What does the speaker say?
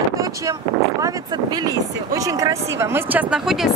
То, чем славится Тбилиси. Очень красиво. Мы сейчас находимся